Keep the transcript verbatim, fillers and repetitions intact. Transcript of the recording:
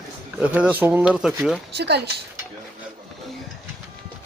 Efe de somunları takıyor. Çık Aliş.